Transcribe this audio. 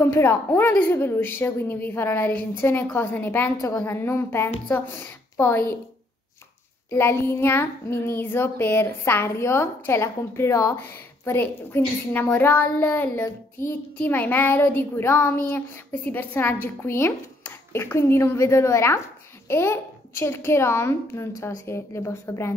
Comprerò uno dei suoi peluche, quindi vi farò la recensione, cosa ne penso, cosa non penso. Poi la linea Miniso per Sanrio, cioè la comprerò, quindi Cinnamoroll, Hello Kitty, My Melody, Kuromi, questi personaggi qui, e quindi non vedo l'ora. E cercherò, non so se le posso prendere.